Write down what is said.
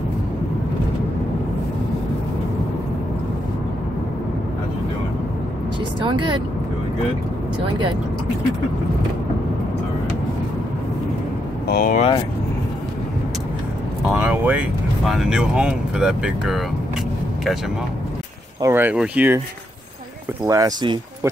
How's you doing? She's doing good. Doing good? Doing good. All right. All right. On our way to find a new home for that big girl. Catch 'em all. All right, we're here with Lassie.